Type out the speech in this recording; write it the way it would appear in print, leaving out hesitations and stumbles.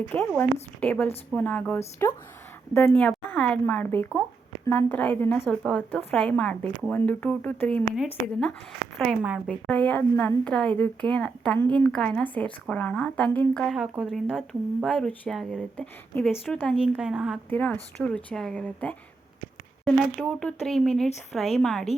ಇದಕ್ಕೆ 1 table spoon ಆಗೋಷ್ಟು ಧನಿಯಾ add ಮಾಡಬೇಕು. ನಂತರ ಇದನ್ನು ಸ್ವಲ್ಪ ಹೊತ್ತು ಫ್ರೈ ಮಾಡಬೇಕು. ಒಂದು 2 to 3 minutes ಇದನ್ನು ಫ್ರೈ ಮಾಡಬೇಕು. ಫ್ರೈ ಆದ ನಂತರ ಇದಕ್ಕೆ ತೆಂಗಿನಕಾಯಿನ ಸೇರಿಸ್ಕೊಳ್ಳೋಣ. ತೆಂಗಿನಕಾಯಿ ಹಾಕೋದ್ರಿಂದ ತುಂಬ ರುಚಿಯಾಗಿರುತ್ತೆ. ನೀವೆಷ್ಟು ತೆಂಗಿನಕಾಯಿನ ಹಾಕ್ತೀರಾ ಅಷ್ಟು ರುಚಿಯಾಗಿರುತ್ತೆ. ಇದನ್ನು 2 to 3 minutes fry ಮಾಡಿ.